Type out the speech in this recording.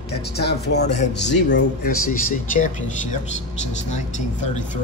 At the time, Florida had 0 SEC championships since 1933.